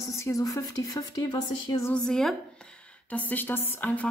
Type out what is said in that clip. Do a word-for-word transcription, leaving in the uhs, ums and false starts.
Das ist hier so fifty fifty, was ich hier so sehe, dass sich das einfach